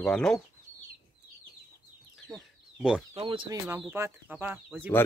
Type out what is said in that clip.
Nou. Bun. Vă mulțumim, v-am pupat, pa, pa, o zi bună!